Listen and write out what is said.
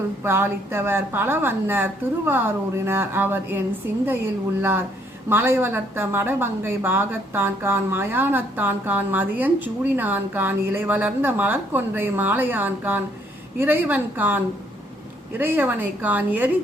பாலித்தவர் பலவண்ணர் திருவாரூரினர் அவர் என் சிந்தையில் உள்ளார். மலை வளர்த்த மடமங்கை பாகத்தான் கான் மயானத்தான் கான் மதியன் சூடினான் கான் இலை வளர்ந்த மலர்கொன்றை மாலையான் கான் இறைவன் கான் இறையவனை கான் எரி.